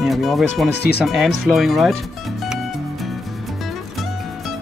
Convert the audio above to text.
Yeah, we always want to see some amps flowing, right?